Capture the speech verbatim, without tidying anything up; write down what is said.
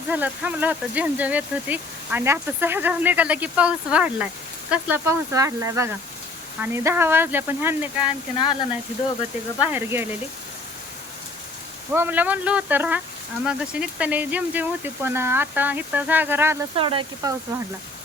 झालं थांबला होता, झमझम येत होती आणि आता सागर निघाला की पाऊस वाढलाय. कसला पाऊस वाढलाय बघा. आणि दहा वाजल्या पण ह्यांनी काय आणखीन आलं नाही. ती दोघं तिघं बाहेर गेलेली. ओमला म्हणलं होतं राहा, मग अशी निघताना झिमझिम होती, पण आता इथं सागर आलं सोडा की पाऊस वाढला.